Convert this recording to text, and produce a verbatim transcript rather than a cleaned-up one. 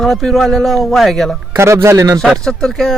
चांगला पेरू आलेला वाया गेला. खराब झाले नंतर. साठ सत्तर.